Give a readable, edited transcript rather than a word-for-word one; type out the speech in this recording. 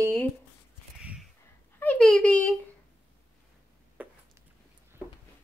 Hi, baby.